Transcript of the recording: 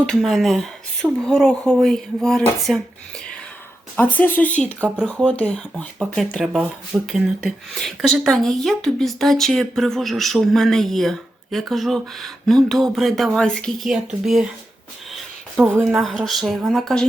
Тут у мене суп гороховий вариться. А це сусідка приходить, ой, пакет треба викинути. Каже: "Таня, я тобі з дачі привожу, що в мене є". Я кажу: "Ну добре, давай, скільки я тобі повинна грошей?" Вона каже,